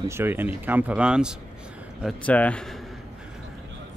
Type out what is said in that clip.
Show you any camper vans, but.